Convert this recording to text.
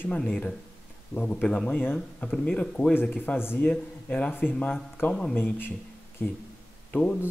Maneira. Logo pela manhã, a primeira coisa que fazia era afirmar calmamente que todos.